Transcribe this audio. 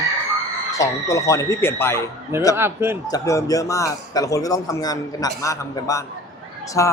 ของตัวละครเนี่ยที่เปลี่ยนไป Level up ขึ้น จากเดิมเยอะมาก แต่ละคนก็ต้องทำงานกันหนักมากทำการบ้าน ใช่